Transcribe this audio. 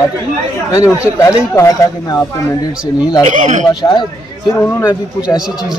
मैंने उनसे पहले ही कहा था कि मैं आपके मैंडेट से नहीं लड़ पाऊंगा शायद। फिर उन्होंने भी कुछ ऐसी चीज़ें।